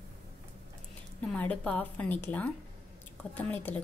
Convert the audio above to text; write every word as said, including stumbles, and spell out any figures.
நம்ம அடுப்பை ஆஃப் பண்ணிக்கலாம். கொத்தமல்லி தழை.